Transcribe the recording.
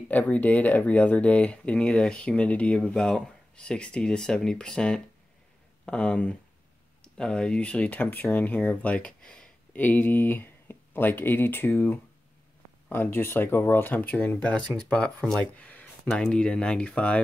Every day to every other day. They need a humidity of about 60 to 70%. Usually temperature in here of like 80, like 82 on just like overall temperature in a basking spot from like 90 to 95.